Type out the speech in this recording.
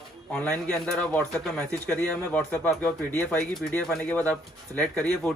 Online के अंदर आप व्हाट्सएप पे मैसेज करिए हमें, व्हाट्सएप पे आपके पास PDF आएगी। PDF आने के बाद आप सिलेक्ट करिए।